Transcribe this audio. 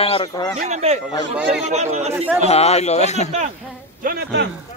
A recoger. Mírenme. Ay, lo dejan. Jonathan, Jonathan.